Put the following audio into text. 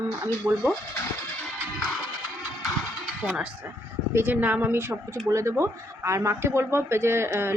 আমি বলবো, ফোন আসছে, পেজের নাম আমি সব কিছু বলে দেবো। আর মাকে বলবো পেজের।